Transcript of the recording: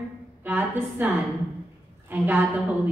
God the Son, and God the Holy